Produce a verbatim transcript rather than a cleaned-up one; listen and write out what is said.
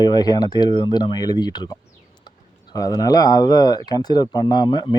வகையான தேர்வு வந்து நம்ம எழுதிக்கிட்டு இருக்கோம். ஸோ அதனால் அதை கன்சிடர் பண்ணாமல்.